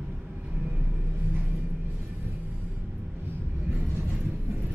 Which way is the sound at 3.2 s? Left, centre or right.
Right.